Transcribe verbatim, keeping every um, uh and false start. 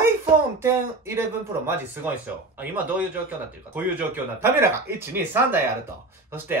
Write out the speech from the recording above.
アイフォンテン、イレブン Pro マジすごいんですよ。あ、今どういう状況になってるか。こういう状況になって、カメラがいち、に、さんだいあると。そして